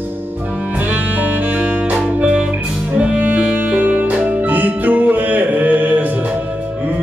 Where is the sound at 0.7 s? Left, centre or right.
Right.